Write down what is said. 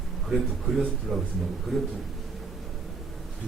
그래프 그려서 풀라고 했습니다. 그래프.